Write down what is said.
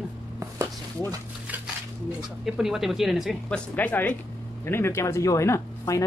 यो रहेछ। यो पनि वात्तै के रहेनछ कि बस गाइस आयो है। हेर्नु है, मेरो क्यामेरा चाहिँ यो होइन, फाइनल।